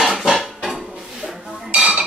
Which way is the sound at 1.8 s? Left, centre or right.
Right.